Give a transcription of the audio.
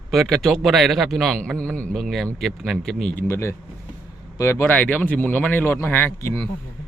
เปิดกระจกบ่ได้นะครับพี่น้องมันเบิ่งเนี่ยมันเก็บนั่นเก็บนี่กินเบิดเลย เปิดบ่ได้เดี๋ยวมันสิหมุนเข้ามาในรถมาหากิน